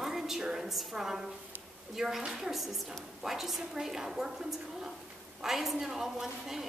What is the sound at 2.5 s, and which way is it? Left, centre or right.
A woman's voice, centre.